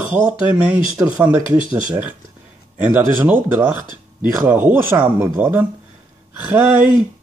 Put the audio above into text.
God en Meester van de Christen zegt, en dat is een opdracht die gehoorzaamd moet worden: Gij